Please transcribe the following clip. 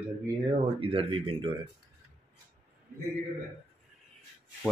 इधर भी है और इधर भी विंडो है।